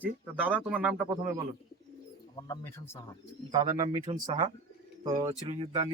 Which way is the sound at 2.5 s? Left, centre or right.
Centre.